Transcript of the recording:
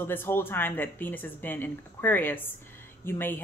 So this whole time that Venus has been in Aquarius, you may